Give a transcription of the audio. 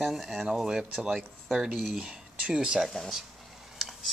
And all the way up to like 32 seconds.